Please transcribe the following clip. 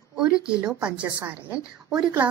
1 kilo പഞ്ചസാരയിൽ 1 glass.